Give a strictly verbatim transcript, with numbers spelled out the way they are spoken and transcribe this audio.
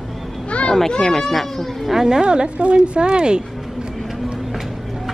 Oh, my camera's not full. I know, let's go inside.